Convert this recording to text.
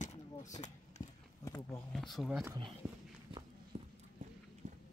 واسی. با باغبان صحبت کنم.